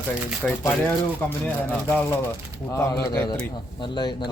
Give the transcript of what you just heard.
പഴയ ഒരു കമ്പനി ഇതാണുള്ളത്. നല്ല.